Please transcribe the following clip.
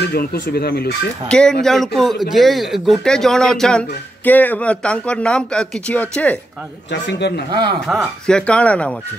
ଜଣକୁ ସୁବିଧା ମିଲୁଛେ। କେନ୍ ଜଣକୁ? ଯେ ଗୁଟେ ଜଣ ଅଛନ୍ କେ, ତାଙ୍କର ନାମ କିଛି ଅଛେ? ଚାଷୀଙ୍କର ନାଁ? ହଁ। ସେ କାଣା ନାମ ଅଛେ?